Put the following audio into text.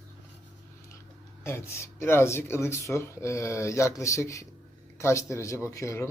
Evet, birazcık ılık su. Yaklaşık kaç derece bakıyorum.